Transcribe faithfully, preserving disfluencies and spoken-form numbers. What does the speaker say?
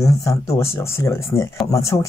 分散投資をすればですね、まあ、長期